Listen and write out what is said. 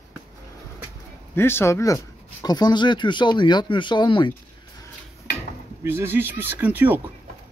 Neyse abiler. Kafanıza yatıyorsa alın, yatmıyorsa almayın. Bizde hiçbir sıkıntı yok.